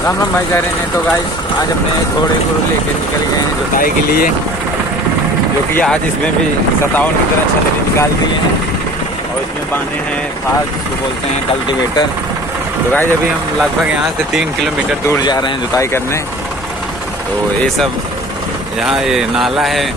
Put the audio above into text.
राम राम भाई जा रहे हैं। तो गाइस आज अपने घोड़े को लेकर निकल गए हैं जुताई के लिए, जो कि आज इसमें भी 57 की तरह छतरी निकाल दिए हैं और इसमें बांधे हैं फाल, जिसको बोलते हैं कल्टीवेटर। तो गाइस अभी हम लगभग यहाँ से 3 किलोमीटर दूर जा रहे हैं जुताई करने। तो ये सब यहाँ ये नाला है।